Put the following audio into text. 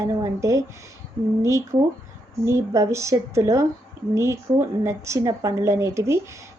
అంటే నీకు నీ భవిష్యత్తులో నీకు నచ్చిన పనులనేటివి.